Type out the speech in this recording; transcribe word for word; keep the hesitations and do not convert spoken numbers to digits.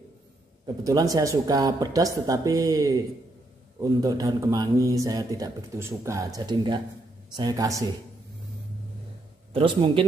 Kebetulan saya suka pedas, tetapi untuk daun kemangi saya tidak begitu suka, jadi enggak saya kasih. Terus mungkin.